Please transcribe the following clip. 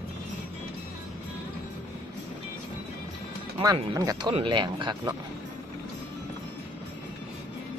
มันก็ทนแล้งคักเนาะ